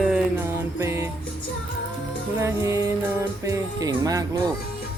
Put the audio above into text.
ยนอนเป ฮุลาเฮนอนเปเก่งมากลูก